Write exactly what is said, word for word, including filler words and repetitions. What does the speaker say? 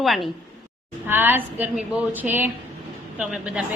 કરવાની. હાસ, ગરમી બહુ છે, તો અમે બધા.